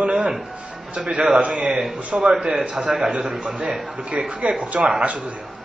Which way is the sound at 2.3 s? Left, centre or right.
Right.